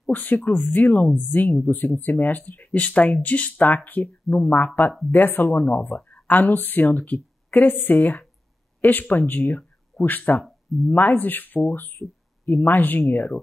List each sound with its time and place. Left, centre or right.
0.1 s speech: left